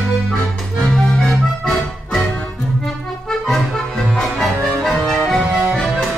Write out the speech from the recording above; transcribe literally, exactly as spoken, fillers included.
(no speech)